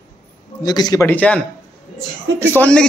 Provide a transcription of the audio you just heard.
जो किसकी पड़ी चैन? सोने की।